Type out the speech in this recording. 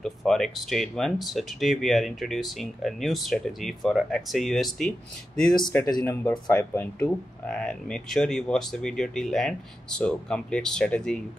To Forex Trade One. So today we are introducing a new strategy for XAUUSD. This is strategy number 5.2, and make sure you watch the video till end so complete strategy you